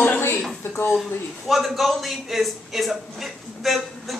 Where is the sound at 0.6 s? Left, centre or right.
Left.